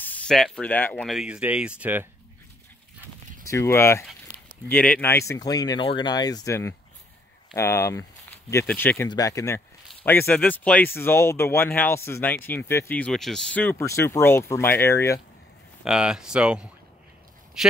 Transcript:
Set for that one of these days to get it nice and clean and organized and get the chickens back in there. Like I said, this place is old. The one house is 1950s, which is super, super old for my area. So